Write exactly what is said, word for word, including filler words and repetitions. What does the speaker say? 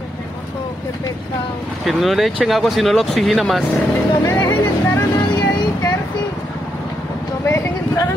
Qué pecado. Que no le echen agua si no lo oxigena más. No me dejen entrar a nadie ahí, Kersey. No me dejen entrar a